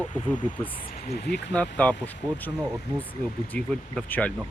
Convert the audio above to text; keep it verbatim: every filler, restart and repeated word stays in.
Вибито вікна та пошкоджено одну з будівель навчального.